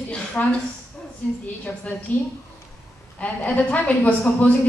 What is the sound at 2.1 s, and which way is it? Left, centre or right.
A woman's voice, left.